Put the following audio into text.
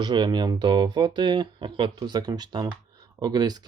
Włożyłem ją do wody, akurat tu z jakimś tam ogryzkiem.